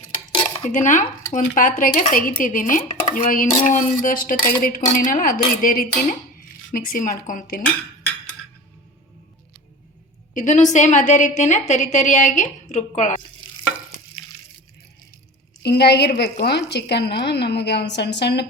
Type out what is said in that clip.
ಇದನ್ನು ಒಂದು ಪಾತ್ರೆಗೆ ತೆಗಿತಿದ್ದೀನಿ. ಇವಾಗ ಇನ್ನೂ ಒಂದಷ್ಟು ತೆಗೆದಿಟ್ಕೊಂಡಿನಲ್ಲ, ಅದು ಇದೇ ರೀತಿನೇ ಮಿಕ್ಸಿ ಮಾಡ್ಕೊತೀನಿ. ಇದನ್ನು ಸೇಮ್ ಅದೇ ರೀತಿನೇ ತರಿ ತರಿಯಾಗಿ ರುಬ್ಕೊಳ್ಳ. ಹಿಂಗಾಗಿರ್ಬೇಕು ಚಿಕನ್ನು ನಮಗೆ. ಒಂದು ಸಣ್ಣ ಸಣ್ಣ.